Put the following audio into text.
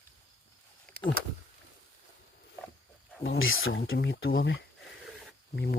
บังที่สองจะมีตัวไหม มีหม